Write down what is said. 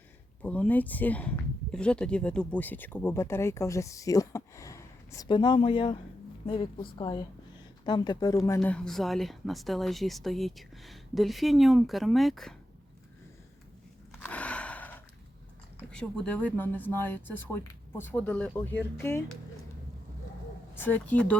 Полуниці. І вже тоді веду бусічку, бо батарейка вже сіла. Спина моя не відпускає. Там тепер у мене в залі на стелажі стоїть дельфініум, кермек. Якщо буде видно, не знаю. Це посходили огірки. Це ті.